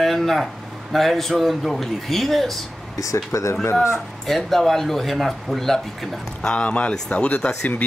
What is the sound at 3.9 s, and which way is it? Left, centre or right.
Speech, centre.